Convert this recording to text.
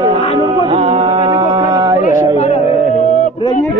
Renyi.